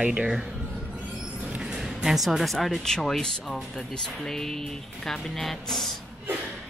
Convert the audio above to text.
And so those are the choice of the display cabinets.